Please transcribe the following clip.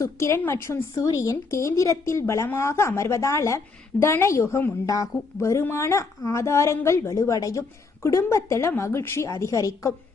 சுக்கிரன் மற்றும் சூரியன் கேந்திரத்தில் பலமாக அமர்வதால தனயோகம் உண்டாகும். வருமான ஆதாரங்கள் வலுவடையும். குடும்பத்துல மகிழ்ச்சி அதிகரிக்கும்.